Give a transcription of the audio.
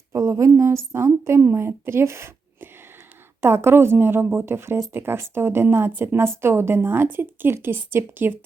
Половиною сантиметрів. Так, розмір роботи в хрестиках 111 на 111, кількість стібків.